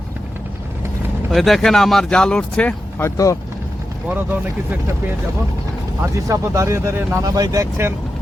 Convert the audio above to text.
ওই দেখেন আমার জাল উঠছে, হয়তো বড় ধরনের কিছু একটা পেয়ে যাব। হাজি সাহেব দাঁড়িয়ে দাঁড়িয়ে নানা ভাই দেখছেন।